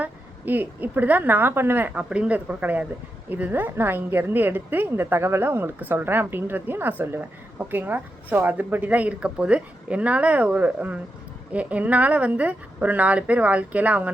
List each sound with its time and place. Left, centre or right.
0.0 s a woman's voice: right